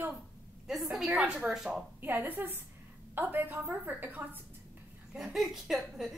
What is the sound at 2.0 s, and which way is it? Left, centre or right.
A woman's voice, right.